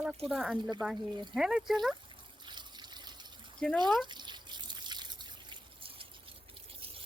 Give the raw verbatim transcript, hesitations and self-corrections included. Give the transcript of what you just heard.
मला कुठं आणलं बाहेर, है ना चिनू? चिनू.